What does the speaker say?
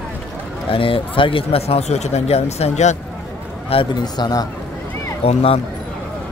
Yəni fərq etməz hansı ölkədən gəlmisən gəl, hər bir insana ondan.